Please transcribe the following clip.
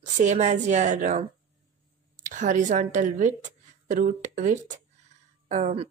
Same as your horizontal width, root width.